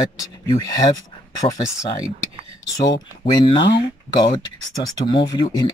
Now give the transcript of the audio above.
You have prophesied. So when now God starts to move you in